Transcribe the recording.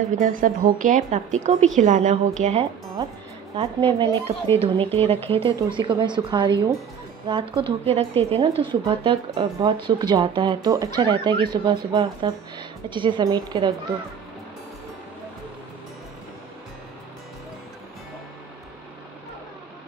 Winner सब हो गया है, प्राप्ति को भी खिलाना हो गया है। और रात में मैंने कपड़े धोने के लिए रखे थे तो उसी को मैं सुखा रही हूँ। रात को धो के रख देते हैं ना तो सुबह तक बहुत सूख जाता है, तो अच्छा रहता है कि सुबह सुबह सब अच्छे से समेट के रख दो।